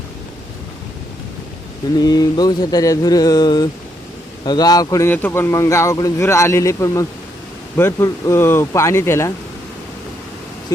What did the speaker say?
आणि बघू शकता या झुर गावाकडून येतो, पण मग गावाकडून झुर आलेले, पण मग भरपूर पाणी त्याला.